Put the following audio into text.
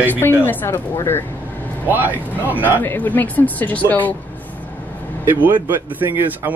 Explaining this out of order. Why? No, I'm not. It would make sense to just go. It would, but the thing is, I